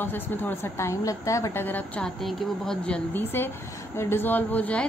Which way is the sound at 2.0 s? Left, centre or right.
Centre.